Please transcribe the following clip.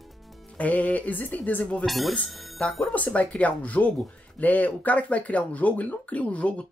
Existem desenvolvedores, tá? Quando você vai criar um jogo, né, o cara que vai criar um jogo, ele não cria um jogo.